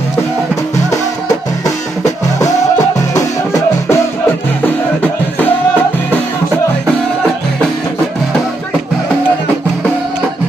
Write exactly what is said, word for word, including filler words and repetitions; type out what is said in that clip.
(no speech)